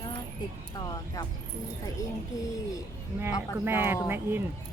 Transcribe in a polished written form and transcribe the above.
ก็ติดต่อกับพี่ตะอิงที่ คุณแม่คุณแม่อิน